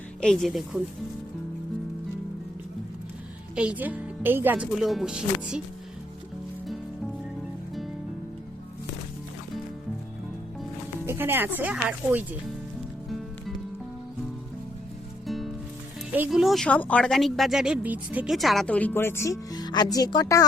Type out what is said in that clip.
এই যে দেখুন, এই যে এই গাছগুলো বসিয়েছি। এখানে আছে। আর ওই যে এইগুলো সব অর্গানিক বাজারের বীজ থেকে চারা তৈরি করেছি। আর যে কটা